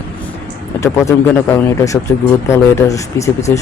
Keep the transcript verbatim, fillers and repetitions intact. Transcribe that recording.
এটা প্রথম কেন? কারণ এটা সবচেয়ে গ্রোথ ভালো, এটা পিছে পিছে।